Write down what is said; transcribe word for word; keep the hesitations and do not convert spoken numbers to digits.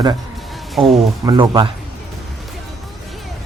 ด้วยโอ้ มันหลบอ่ะ